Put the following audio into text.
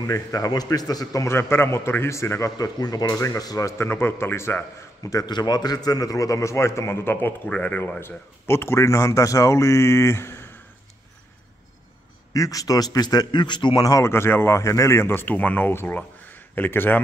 Niin tähän voisi pistää sitten tommoseen perämoottorihissiin ja katsoa, että kuinka paljon sen kanssa saa sitten nopeutta lisää. Mutta tietty se vaatii sitten sen, että ruvetaan myös vaihtamaan tuota potkuria erilaiseen. Potkurinhan tässä oli 11,1 tuuman halkasijalla ja 14 tuuman nousulla. Eli sehän